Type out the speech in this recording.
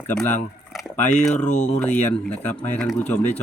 กำลังไปโรงเรียนนะครับ ให้ท่านผู้ชมได้ชม